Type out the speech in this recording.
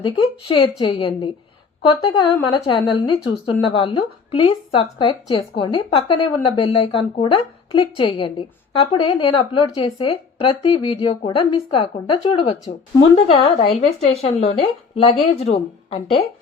మందికి షేర్ చేయండి. కొత్తగా మన ఛానల్ని చూస్తున్న వాళ్ళు ప్లీజ్ సబ్స్క్రైబ్ చేసుకోండి. పక్కనే ఉన్న బెల్ ఐకాన్ కూడా క్లిక్ చేయండి. అప్పుడే నేను అప్లోడ్ చేసే ప్రతి వీడియో కూడా మిస్ కాకుండా చూడవచ్చు. ముందుగా రైల్వే స్టేషన్లోనే లగేజ్ రూమ్ అంటే